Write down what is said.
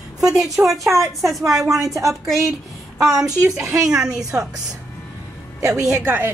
For their chore charts. That's why I wanted to upgrade. She used to hang on these hooks that we had gotten.